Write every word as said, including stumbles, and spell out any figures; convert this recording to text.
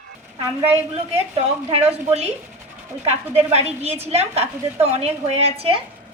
আমরা এগুলোকে টক ঢ্যাঁড়স বলি। ওই কাকুদের বাড়ি গিয়েছিলাম, কাকুদের তো অনেক হয়ে আছে।